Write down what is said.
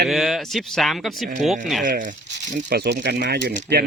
เบอร์ 13 กับ 16 เนี่ย เออ มันผสมกันมาอยู่นี่ เปลี่ยน